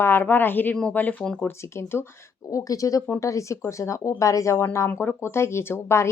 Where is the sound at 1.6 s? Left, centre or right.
Left.